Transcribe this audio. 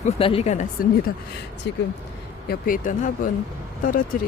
난리가 났습니다. 지금 옆에 있던 화분 떨어뜨리고.